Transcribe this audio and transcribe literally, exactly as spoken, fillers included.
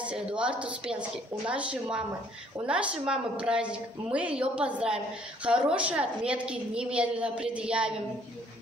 Эдуард Успенский. У нашей мамы. У нашей мамы праздник, мы ее поздравим. Хорошие отметки немедленно предъявим.